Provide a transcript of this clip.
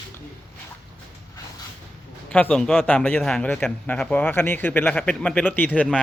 ค่าส่งก็ตามระยะทางก็แล้วกันนะครับ เพราะว่าคันนี้คือเป็นราคามันเป็นรถตีเทิร์นมา